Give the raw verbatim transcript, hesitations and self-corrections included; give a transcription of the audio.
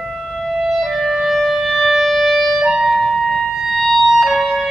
(no speech)